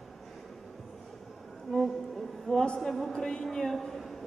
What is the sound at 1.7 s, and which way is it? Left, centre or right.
A woman's voice, centre.